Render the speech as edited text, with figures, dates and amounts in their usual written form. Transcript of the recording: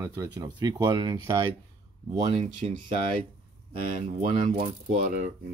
Wanted to let you know, 3/4 inside, 1 inch inside, and 1 1/4 in.